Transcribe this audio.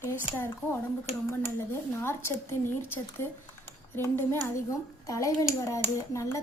டேஸ்ட்டாக இருக்கும், உடம்புக்கு ரொம்ப நல்லது. நார்ச்சத்து நீர்ச்சத்து ரெண்டுமே அதிகம். தலைவலி வராது, நல்ல.